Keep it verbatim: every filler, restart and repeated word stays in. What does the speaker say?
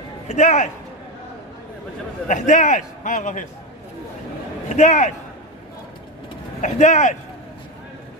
أحد عشر أحد عشر هاي الغفيص. أحد عشر أحد عشر.